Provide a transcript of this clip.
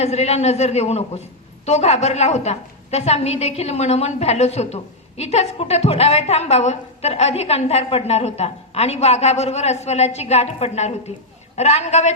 नजरेला नजर देऊ नकोस. तो घाबरला होता. तसा मी देखील मनोमन भ्यालोच होतो. इथंच कुठं थोडा वेळ थांबावं तर अधिक अंधार पडणार होता आणि वाघाबरोबर अस्वलाची गाठ पडणार होती. रानगव्या.